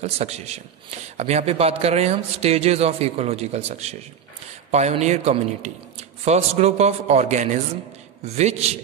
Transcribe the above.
Succession. अब यहाँ पे बात कर रहे हैं हम stages of ecological succession. Pioneer community, first group of organism which